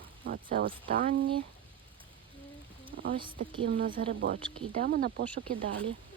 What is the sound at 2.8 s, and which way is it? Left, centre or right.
A woman's voice, centre.